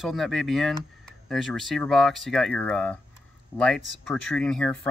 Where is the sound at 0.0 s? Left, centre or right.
Centre.